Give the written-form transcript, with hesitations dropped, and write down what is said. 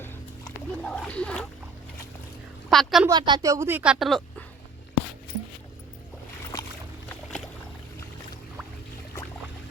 పక్కన పోట తెగుతూ ఈ కట్టలు.